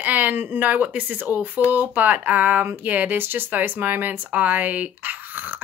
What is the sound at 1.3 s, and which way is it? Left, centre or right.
Speech, right.